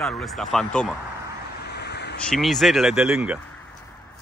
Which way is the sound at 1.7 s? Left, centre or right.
Left.